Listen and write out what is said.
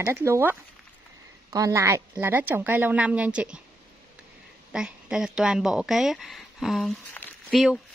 Đất lúa, còn lại là đất trồng cây lâu năm nha anh chị. Đây là toàn bộ cái view.